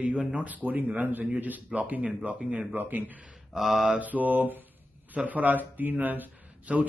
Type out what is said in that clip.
You are not scoring runs and you're just blocking and blocking and blocking. So Sarfaraz 3 run, Saud.